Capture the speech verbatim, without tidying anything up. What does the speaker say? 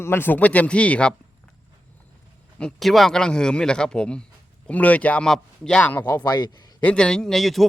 มันสุกไม่เต็มที่ครับ มันคิดว่ามันกำลังเหิมนี่แหละครับ ผม ผมเลยจะเอามาย่างมาเผาไฟ เห็นแต่ในใน YouTube.